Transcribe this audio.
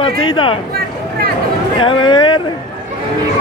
Mamacita. Déjame ver.